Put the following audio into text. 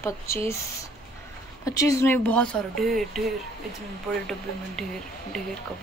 25 नहीं, बहुत सारे, ढेर ढेर, इतने बड़े डब्बे में ढेर ढेर कपड़े।